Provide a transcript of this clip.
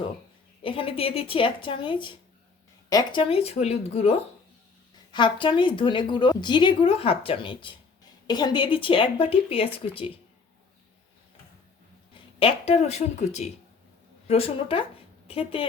এখানে দিয়ে দিচ্ছি 1 চামচ হলুদ গুঁড়ো, হাফ চামচ ধনে গুঁড়ো, জিরে গুঁড়ো হাফ চামচ। এখানে দিয়ে দিচ্ছি 1 বাটি পেঁয়াজ কুচি, একটা রসুন কুচি। রসুনটা থেতে।